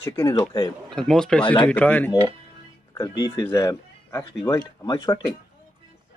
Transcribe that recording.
Chicken is okay. Because most places do it dry more. Because beef is actually, wait, am I sweating?